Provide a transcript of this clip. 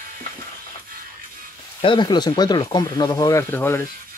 Cada vez que los encuentro los compro, ¿no? $2, $3.